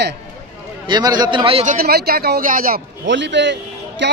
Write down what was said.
ये मेरे जतिन भाई है। जतिन भाई क्या कहोगे आज आप होली पे? क्या?